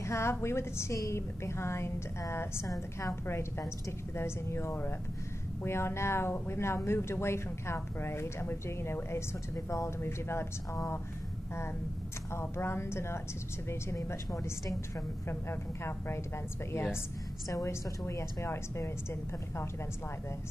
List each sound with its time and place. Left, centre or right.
0.0 s a woman's voice: left
12.3 s speech: left
17.5 s a woman's voice: left
18.0 s speech: left